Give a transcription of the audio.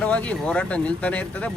ಹೋರಾಟ ನಿಲ್ತಾನೆ ಇರ್ತದೆ.